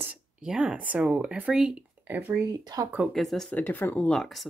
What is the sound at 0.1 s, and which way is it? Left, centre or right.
Speech, right.